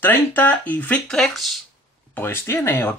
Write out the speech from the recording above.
30 y FitX pues tiene